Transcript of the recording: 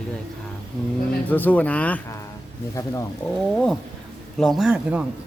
เรื่อยๆครับ สู้ๆนะ ครับ นี่ครับพี่น้อง โอ้หล่อมากพี่น้อง